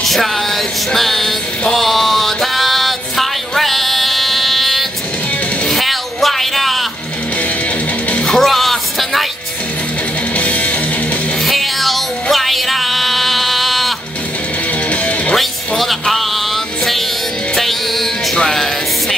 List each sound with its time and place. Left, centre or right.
0.0 s music: centre
1.8 s a sound: centre
8.2 s music: centre
10.3 s music: left
11.4 s music: centre
14.9 s music: left
15.3 s music: centre
17.6 s music: centre